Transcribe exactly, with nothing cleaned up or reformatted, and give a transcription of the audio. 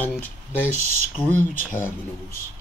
And there's screw terminals.